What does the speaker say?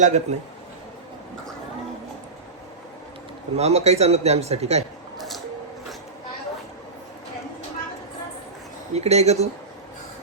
लागत नाही, पण मामा काहीच आणत नाही आमच्यासाठी. काय इकडे ये ग तू.